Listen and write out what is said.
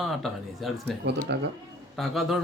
টাকা নিয়েছে, আর কিছু নেয়নি। কত টাকা? টাকা ধরুন।